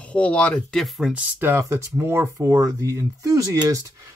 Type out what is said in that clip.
A whole lot of different stuff that's more for the enthusiast.